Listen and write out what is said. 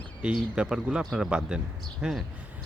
এই ব্যাপারগুলো আপনারা বাদ দেন। হ্যাঁ।